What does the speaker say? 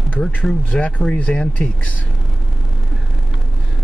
Gertrude Zachary's Antiques.